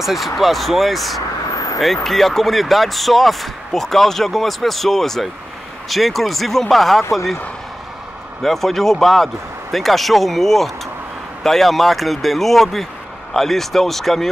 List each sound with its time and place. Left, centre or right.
0.0 s speech: centre
1.5 s vehicle: left
2.0 s speech: centre
8.4 s speech: centre